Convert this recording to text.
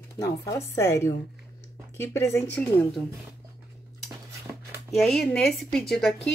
Não, fala sério. Que presente lindo. E aí, nesse pedido aqui,